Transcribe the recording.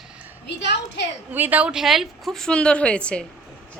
Without help. Without help খুব সুন্দর হয়েছে।